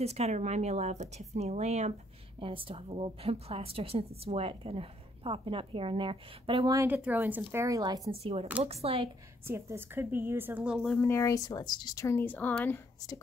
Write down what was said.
This kind of remind me a lot of the Tiffany lamp, and I still have a little bit of plaster since it's wet, kind of popping up here and there. But I wanted to throw in some fairy lights and see what it looks like, see if this could be used as a little luminary. So let's just turn these on, stick.